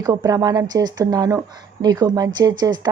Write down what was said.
నీకు ప్రమాణం చేస్తున్నాను, నీకు మంచి చేస్తా.